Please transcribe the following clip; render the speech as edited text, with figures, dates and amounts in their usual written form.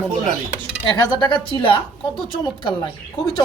1000 টাকা চিলা, কত চমৎকার লাগে, খুবই।